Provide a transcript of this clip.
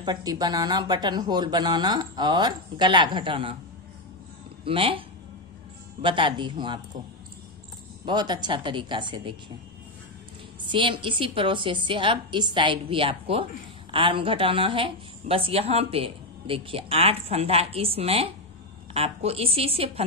पट्टी बनाना, button whole बनाना और गला घटाना मैं बता दी हूँ आपको बहुत अच्छा तरीका से। देखिए सेम इसी प्रोसेस से अब इस साइड भी आपको आर्म घटाना है। बस यहाँ पे देखिए 8 फंदा इसमें आपको इसी से।